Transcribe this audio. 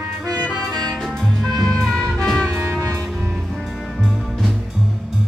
(no speech)